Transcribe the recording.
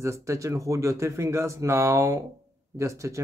Just touch and hold your three fingers. Now just touch.